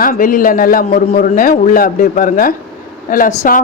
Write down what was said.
வெளியில் நல்லா மொறுமொறுன்னு உள்ளே அப்படியே பாருங்கள் நல்லா.